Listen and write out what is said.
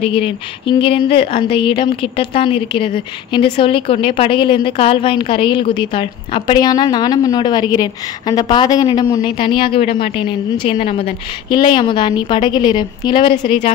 வருகிறேன். இங்கிருந்து அந்த இடம் கிட்டத்தான் இருக்கிறது என்று சொல்லிக்கொண்டே படகிலிருந்து கால்வாயின் கரையில் குதித்தாள். அப்படியானால் நானும் உன்னோடு வருகிறேன். அந்த பாதகனிடம் உன்னை தனியாக விட மாட்டேன் என்றான் சேந்தன் அமுதன். இல்லை அமுதா, நீ படகில் இரு. இளவரசரை.